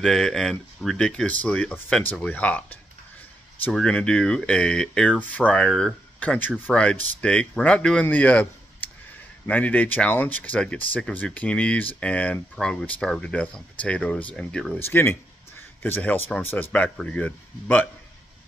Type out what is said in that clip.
Today and ridiculously offensively hot. So we're gonna do a air fryer country fried steak. We're not doing the 90-day challenge because I'd get sick of zucchinis and probably would starve to death on potatoes and get really skinny because the hailstorm sets back pretty good. But